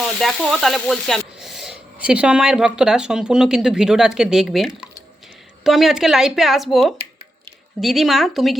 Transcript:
দেখো তাহলে বলছি আমি। শিবশ্যামা মায়ের ভক্তরা সম্পূর্ণ কিন্তু ভিডিওটা আজকে দেখবে। তো আমি আজকে লাইভে আসবো। দিদিমা তুমি।